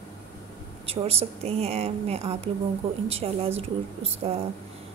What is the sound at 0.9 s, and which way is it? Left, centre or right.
A woman's voice, right.